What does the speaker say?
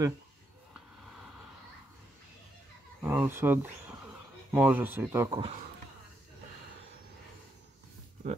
Ali sad može se i tako.